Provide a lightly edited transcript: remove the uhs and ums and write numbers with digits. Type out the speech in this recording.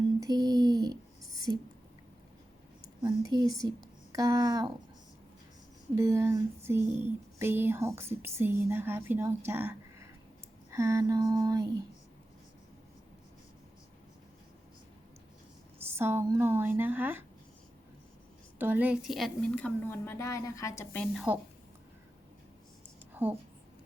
ที่ 10 วันที่ 19 เดือน 4 ปี 64 นะคะ พี่น้องจ๋าฮานอย สองนอยนะคะ ตัวเลขที่แอดมินคำนวณมาได้นะคะ จะเป็น 6 6